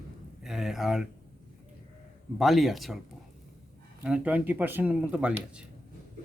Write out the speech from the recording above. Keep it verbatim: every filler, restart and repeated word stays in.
আর বালি আছে অল্প, মানে টোয়েন্টি পার্সেন্ট মতো বালি আছে।